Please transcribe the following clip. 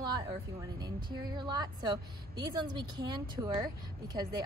Lot or if you want an interior lot. So these ones we can tour because they